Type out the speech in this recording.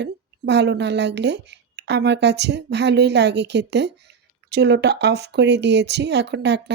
ভালো না লাগলে। আমার কাছে ভালোই লাগে খেতে। চুলোটা অফ করে দিয়েছি। এখন ঢাকনা।